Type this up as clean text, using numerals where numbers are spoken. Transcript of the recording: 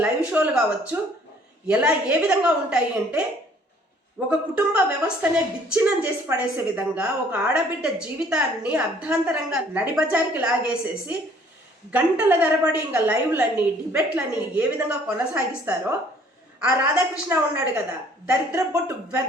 Live షోలు కావచ్చు, ఎలా ఏ విధంగా ఉంటాయి అంటే ఒక కుటుంబ వ్యవస్థనే విచ్ఛిన్నం చేసి పడేసే విధంగా ఒక ఆడబిడ్డ జీవితాన్ని అర్ధాంతరంగా నడిబజార్కి లాగేసేసి గంటల తరబడి ఇంకా లైవ్లని డిబేట్లని ఏ విధంగా కొనసాగిస్తారో, ఆ రాధాకృష్ణ ఉన్నాడు కదా, దరిద్ర బొట్టు.